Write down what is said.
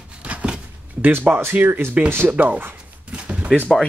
This box here is being shipped off. This box